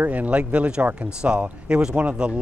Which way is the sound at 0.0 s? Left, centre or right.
Right.